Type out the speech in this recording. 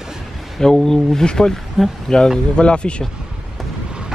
É o do espelho, né? Já vai lá a ficha.